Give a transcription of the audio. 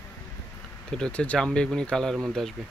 তো এটা হচ্ছে জাম বেগুনি কালারের মধ্যে আসবে।